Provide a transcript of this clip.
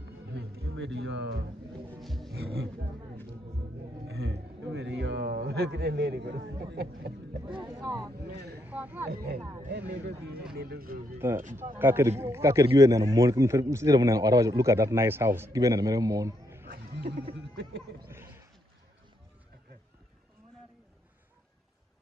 Ibedo yo. Ibedo yo. Kite neni kono. Ka kede gibe neno mon, instead of neno ot, look at that nice house. Gibe neno mere mon.